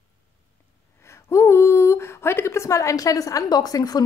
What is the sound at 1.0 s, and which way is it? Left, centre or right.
A woman's voice, left.